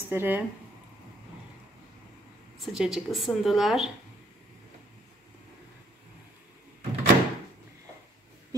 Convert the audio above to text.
Sıcacık ısındılar.